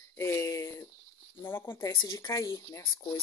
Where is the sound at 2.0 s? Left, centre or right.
Left.